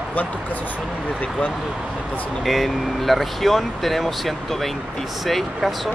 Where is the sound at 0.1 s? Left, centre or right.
Left.